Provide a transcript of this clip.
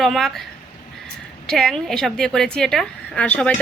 টমাক, ঠ্যাং এসব দিয়ে করেছি এটা। আর সবাই।